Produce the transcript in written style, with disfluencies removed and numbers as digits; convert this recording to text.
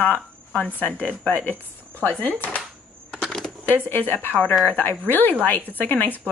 Not unscented, but it's pleasant. This is a powder that I really liked. It's like a nice